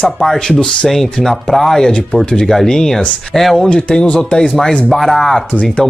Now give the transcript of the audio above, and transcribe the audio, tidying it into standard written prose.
Essa parte do centro, na praia de Porto de Galinhas, é onde tem os hotéis mais baratos, então